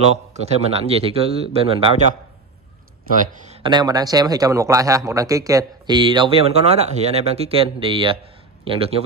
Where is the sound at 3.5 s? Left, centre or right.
Centre.